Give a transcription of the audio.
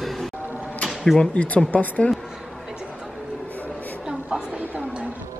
You want to eat some pasta? Weet ik toch niet. Ik kan pasta eten vandaag.